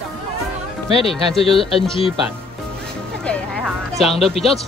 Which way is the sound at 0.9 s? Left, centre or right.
Centre.